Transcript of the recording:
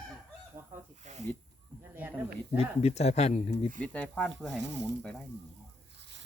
หัวเขาสิแตก บิด นั่นแหละ ต้องบิด บิดสายพันธุ์บิด บิดสายพานเพื่อให้มันหมุนไปได้หนี